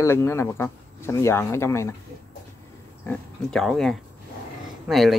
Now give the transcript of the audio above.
Cái lưng nữa nè bà con, xanh giòn ở trong này nè. Nó chỗ ra. Cái này là.